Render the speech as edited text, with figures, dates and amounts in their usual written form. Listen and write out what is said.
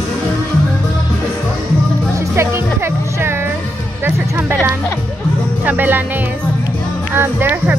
She's taking pictures. There's her chambelán. Chambelanes. They're her.